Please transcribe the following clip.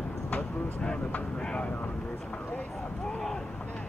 Let Bruce know that we're gonna die on invasion now.